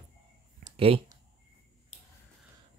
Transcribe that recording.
Okay?